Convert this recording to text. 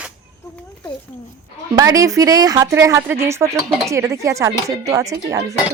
বাড়ি ফিরেই হাতড়ে হাতড়ে জিনিসপত্র খুঁজছি, এটা দেখি আছে আলু সেদ্ধ আছে কি, আলু সেদ্ধ।